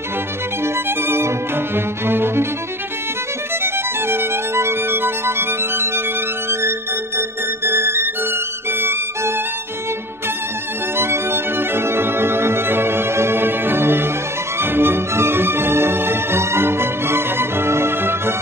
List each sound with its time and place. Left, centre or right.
0.8 s violin: right
2.0 s cello: right
3.6 s music: right
7.2 s music: right
11.0 s music: right